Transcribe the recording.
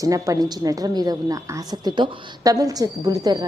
చిన్నప్పటి నుంచి నటన మీద ఉన్న ఆసక్తితో తమిళ బుల్లితెర.